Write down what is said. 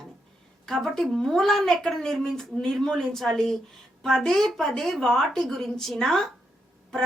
కాబట్టి మూలాన్ని ఎక్కడ నిర్మూలించాలి? పదే పదే వాటి గురించిన.